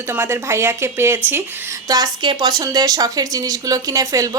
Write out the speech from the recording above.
তোমাদের ভাইয়াকে পেয়েছি। তো আজকে পছন্দের শখের জিনিসগুলো কিনে ফেলবো।